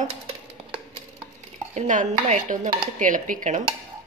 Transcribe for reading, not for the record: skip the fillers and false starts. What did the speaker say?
ഇത് നന്നായിട്ടൊന്ന് നമുക്ക് തിളപ്പിക്കണം.